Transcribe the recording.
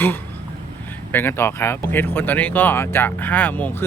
ไปกันต่อครับ โอเคทุกคนตอนนี้ก็จะ5 โมงครึ่ง